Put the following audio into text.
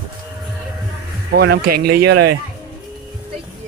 โอ้น้ำแข็งเลยเยอะเลย